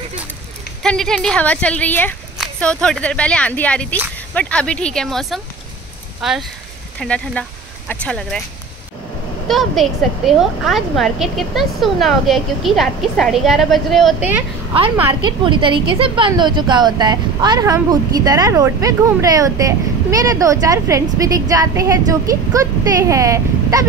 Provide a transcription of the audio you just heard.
ठंडी ठंडी हवा चल रही है। सो थोड़ी देर पहले आंधी आ रही थी, बट अभी ठीक है मौसम और ठंडा ठंडा अच्छा लग रहा है। तो आप देख सकते हो आज मार्केट कितना सूना हो गया, क्योंकि रात के 11:30 बज रहे होते हैं और मार्केट पूरी तरीके से बंद हो चुका होता है और हम भूत की तरह रोड पे घूम रहे होते हैं। मेरे 2-4 फ्रेंड्स भी दिख जाते हैं जो कि कुत्ते हैं। तब।